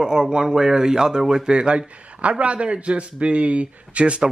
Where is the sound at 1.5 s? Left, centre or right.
Right.